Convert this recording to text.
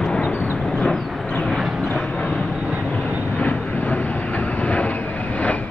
(no speech)